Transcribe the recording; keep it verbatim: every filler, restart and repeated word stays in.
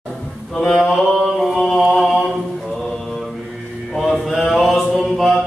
των αιώνων. Ο Θεός των